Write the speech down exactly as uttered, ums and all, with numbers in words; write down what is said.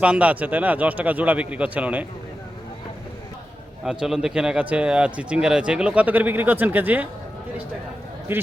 বান্দা আছে, তাই না? দশ টাকা জোড়া বিক্রি করছেন উনি। আর চলুন দেখি, এনার কাছে আহ, চিচিঙ্গা রয়েছে। এগুলো কত করে বিক্রি করছেন কেজি? তিরিশ।